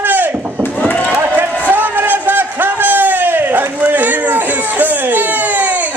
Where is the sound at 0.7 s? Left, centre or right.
Left.